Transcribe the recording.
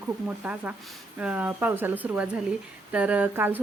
खूप मोठा असा पावसाला सुरुवात झाली. तर काल.